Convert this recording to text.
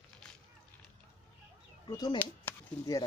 প্রথমে দিয়ে।